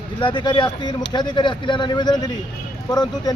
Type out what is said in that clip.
जिल्हाधिकारी असतील, मुख्याधिकारी असतील यांना निवेदन दिली, परंतु त्यांनी.